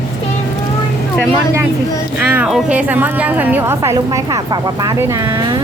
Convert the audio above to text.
แซลมอน แซลมอนย่าง โอเคแซลมอนย่างใส่มิ้วเอาใส่ลงไปค่ะฝากป๊าป๊าด้วยนะ